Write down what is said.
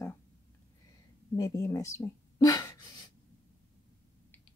So maybe you missed me.